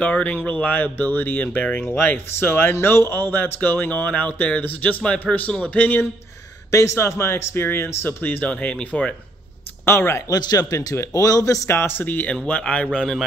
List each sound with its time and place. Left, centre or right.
0.0 s speech: left
1.9 s speech: left
6.7 s speech: left
8.5 s speech: centre
9.8 s speech: left
10.3 s speech: left
11.0 s a man's voice: left
11.7 s speech: left
12.4 s speech: centre
12.8 s a man's voice: centre